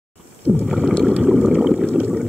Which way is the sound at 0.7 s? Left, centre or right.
Centre.